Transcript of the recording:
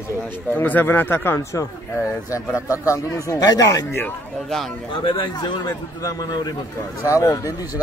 Non serve un attaccante, cioè? Sempre attaccante uno solo. Petagna! Petagna. Ma Petagna secondo me è tutta la manovra di mercato. Stavolta dice.